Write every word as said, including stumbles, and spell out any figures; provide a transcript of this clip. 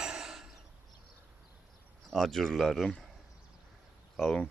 Acurlarım. Kavun.